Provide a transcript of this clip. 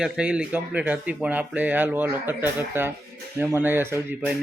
થયેલી કમ્પ્લીટ હતી, પણ આપણે હાલો હાલો કરતાં કરતાં મહેમાન આવ્યા સવજીભાઈને.